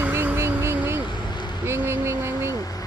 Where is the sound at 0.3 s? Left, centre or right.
Right.